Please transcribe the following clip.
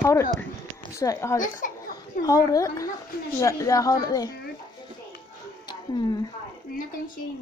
Hold it. So hold it. Hold it. Yeah, hold it there. I'm not gonna show you.